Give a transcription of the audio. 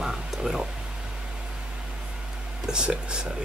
Però se.